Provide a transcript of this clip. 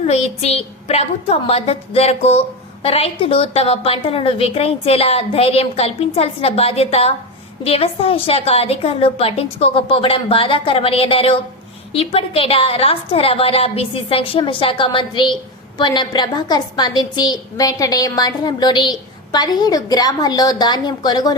ఇచ్చి ప్రభుత్వ మద్దతు ధరకు రైతులు తమ పంటలను విక్రయించేలా ధైర్యం కల్పించాల్సిన బాధ్యత వ్యవసాయ శాఖ అధికారులు పట్టించుకోకపోవడం బాధాకరమని అన్నారు. ఇప్పటికైనా రాష్ట్ర రవాణా, బీసీ సంక్షేమ శాఖ మంత్రి పొన్నం ప్రభాకర్ స్పందించి వెంటనే మండలంలోని 17 గ్రామాల్లో ధాన్యం కొనుగోలు.